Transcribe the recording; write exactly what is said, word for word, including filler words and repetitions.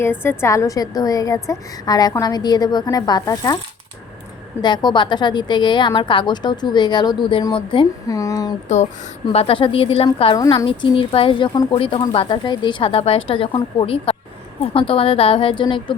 এসছে, চালও সেদ্ধ হয়ে গেছে। আর এখন আমি দিয়ে দেবো এখানে বাতাসা। দেখো বাতাসা দিতে গিয়ে আমার কাগজটাও চুবে গেল দুধের মধ্যে। তো বাতাসা দিয়ে দিলাম, কারণ আমি চিনির পায়েস যখন করি তখন বাতাসাই দিই, সাদা পায়েসটা যখন করি। এখন তোমাদের দাদাভাইয়ের জন্য একটু।